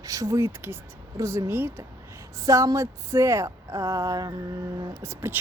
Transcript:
Швидкість, розумієте? Саме це.